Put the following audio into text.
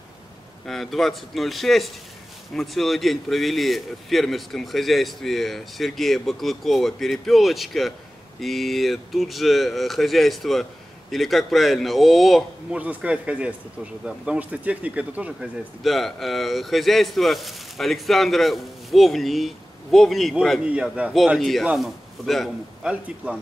20:06. Мы целый день провели в фермерском хозяйстве Сергея Баклыкова «Перепелочка». И тут же хозяйство, или как правильно, ООО. Можно сказать хозяйство тоже, да, потому что техника — это тоже хозяйство. Да, хозяйство Александра Вовния, да. Вовния. Альтиплано, по-другому. Да. Альтиплано.